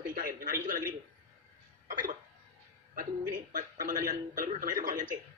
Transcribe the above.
Ke IKN, yang hari ini juga lagi ribut. Apa itu, Pak? Batu ini, tambang galian, kalau dulu namanya tambang galian C.